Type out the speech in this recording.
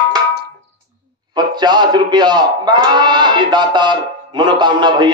50 रुपया। वाह। ये दातार मनोकामना भैया।